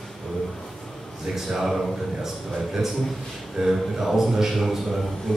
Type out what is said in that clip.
6 Jahre lang unter den ersten drei Plätzen. Mit der Außendarstellung ist man dann